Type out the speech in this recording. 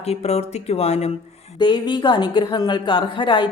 പ്രവർത്തിക്കുവാനും ദൈവിക അനുഗ്രഹങ്ങൾക്ക് അർഹരായി.